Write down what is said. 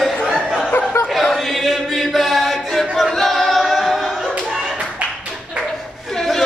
Can't even be back there for love.